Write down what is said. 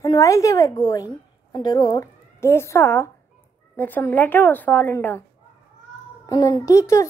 And while they were going on the road, they saw that some letter was fallen down. And when the teacher